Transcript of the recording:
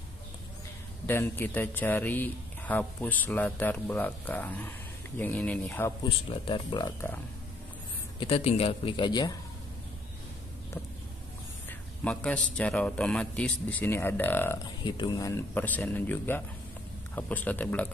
Dan kita cari hapus latar belakang. Yang ini nih, hapus latar belakang. Kita tinggal klik aja. Maka secara otomatis di sini ada hitungan persenan juga. Hapus latar belakang.